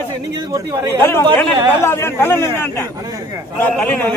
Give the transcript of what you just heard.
நீங்க எதுக்கு ஒட்டி வரீங்க? தள்ளி வாங்க. என்ன தள்ளாதே, தள்ளி நில்லுங்கன்ட்டேன். தள்ளி நில்லுங்க.